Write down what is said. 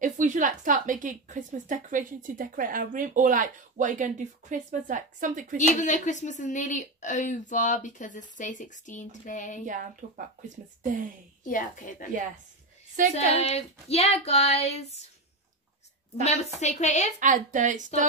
If we should like start making Christmas decorations to decorate our room, or like what are you going to do for Christmas, like something Christmas. Even though Christmas is nearly over because it's day 16 today. Yeah, I'm talking about Christmas Day. Yeah, okay then. Yes. So yeah, guys. Remember to stay creative and don't stop.